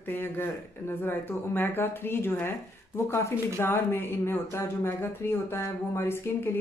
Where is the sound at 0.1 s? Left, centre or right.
Left.